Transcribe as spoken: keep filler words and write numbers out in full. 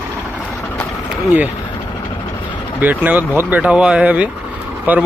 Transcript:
ये बैठने को तो बहुत बैठा हुआ है अभी, पर।